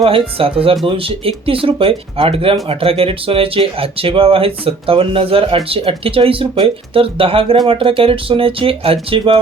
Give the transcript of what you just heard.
आहेत 7,231 रुपये. 8 gram 18 crate सोन्याचे आजचे भाव आहेत 57,848 रुपये. तर 10 ग्रॅम 18 कॅरेट सोन्याचे आजचे भाव.